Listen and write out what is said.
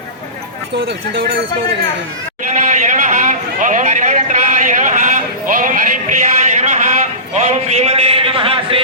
తీసుకోవద్దు, చింత కూడా తీసుకోవద్దు. నమః. ఓం హరిపుత్రాయ నమః. ఓం హరిప్రియాయ నమః. ఓం శ్రీమతే నమః. శ్రీ.